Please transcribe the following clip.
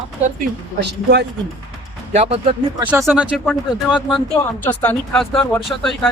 करतील अशी ग्वाही दिली. याबद्दल मी प्रशासनाचे पण धन्यवाद मानतो. आमच्या स्थानिक खासदार वर्षाताई.